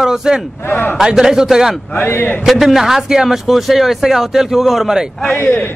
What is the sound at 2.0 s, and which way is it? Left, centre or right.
Speech, left.